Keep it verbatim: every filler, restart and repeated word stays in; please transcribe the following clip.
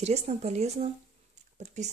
Интересно, полезно. Подписывайтесь.